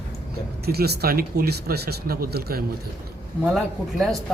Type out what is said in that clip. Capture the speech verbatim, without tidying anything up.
तिथल्या स्थानिक पोलीस प्रशासनाबद्दल काय मत आहे? मला कुठल्याच.